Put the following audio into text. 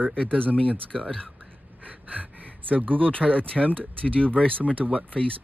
It doesn't mean it's good. So Google tried to attempt to do very similar to what Facebook.